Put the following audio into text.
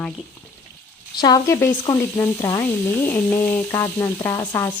ಶಾವಿಗೆ ಬೇಯಿಸ್ಕೊಂಡಿದ ನಂತರ ಇಲ್ಲಿ ಎಣ್ಣೆ ಕಾದ ನಂತರ ಸಾಸಿವೆ.